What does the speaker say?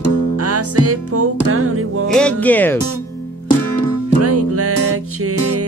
I say Polk County water. Here goes. Drink like.